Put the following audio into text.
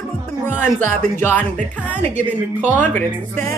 About them rhymes I've been jotting, they kind of giving me confidence. Instead